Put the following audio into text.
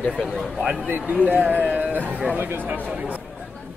Differently. Why did they do that? Probably because.